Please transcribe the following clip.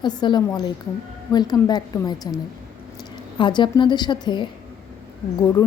আসসালামু আলাইকুম, welcome back to my channel. আজ আপনাদের সাথে গরুর